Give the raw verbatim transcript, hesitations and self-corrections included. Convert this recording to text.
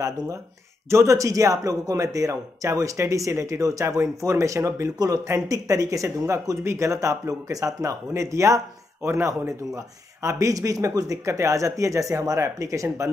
दूंगा। जो जो चीज़ें आप लोगों को मैं दे रहा हूँ, चाहे वो स्टडी से रिलेटेड हो, चाहे वो इन्फॉर्मेशन हो, बिल्कुल ऑथेंटिक तरीके से दूंगा। कुछ भी गलत आप लोगों के साथ ना होने दिया और ना होने दूंगा। आप बीच बीच में कुछ दिक्कतें आ जाती है, जैसे हमारा एप्लीकेशन बंद।